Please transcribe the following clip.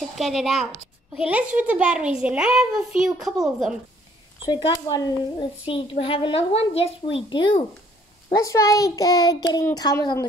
To get it out. Okay, let's put the batteries in. I have a couple of them. So we got one. Let's see, do we have another one? Yes, we do. Let's try getting Thomas on the